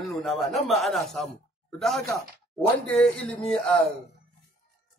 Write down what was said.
Nuna ba nan ma ana samu. Don haka wanda ya ilimi a.